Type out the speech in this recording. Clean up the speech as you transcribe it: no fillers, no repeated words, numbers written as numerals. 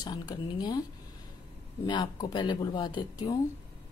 करनी है। मैं आपको पहले बुलवा देती हूँ।